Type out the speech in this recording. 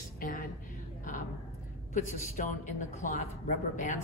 And puts a stone in the cloth, rubber bands.